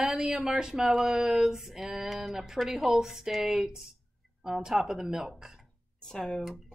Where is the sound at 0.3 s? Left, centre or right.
Centre.